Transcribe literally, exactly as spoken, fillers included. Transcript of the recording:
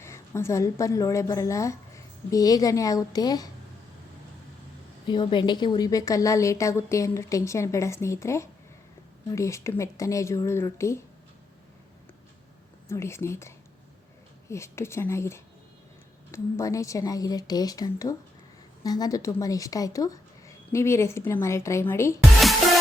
ಒಂದು ಸ್ವಲ್ಪ ಲೋಳೆ ಬರಲ್ಲ, ಬೇಗನೆ ಆಗುತ್ತೆ. ಅಯ್ಯೋ ಬೆಂಡೆಕಾಯಿ ಹುರಿಬೇಕಲ್ಲ, ಲೇಟಾಗುತ್ತೆ ಅಂದರೆ ಟೆನ್ಷನ್ ಬೇಡ ಸ್ನೇಹಿತರೆ. ನೋಡಿ ಎಷ್ಟು ಮೆತ್ತನೆ ಜೋಳದ ರೊಟ್ಟಿ. ನೋಡಿ ಸ್ನೇಹಿತರೆ, ಎಷ್ಟು ಚೆನ್ನಾಗಿದೆ, ತುಂಬಾ ಚೆನ್ನಾಗಿದೆ ಟೇಸ್ಟ್ ಅಂತೂ. ನನಗಂತೂ ತುಂಬಾ ಇಷ್ಟ ಆಯಿತು. ನೀವು ಈ ರೆಸಿಪಿನ ಮನೆ ಟ್ರೈ ಮಾಡಿ.